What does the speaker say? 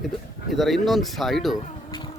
ಇದರ ಇನ್ನೊಂದು ಸೈಡು.